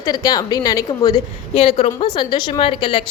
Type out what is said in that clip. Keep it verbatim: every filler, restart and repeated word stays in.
இருக்கேன் அப்படின்னு நினைக்கும் போது எனக்கு ரொம்ப சந்தோஷமா இருக்கு. லக்ஷ்மி.